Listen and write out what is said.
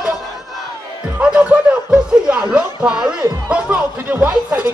And for them pussy ya long party. Come round to the white and the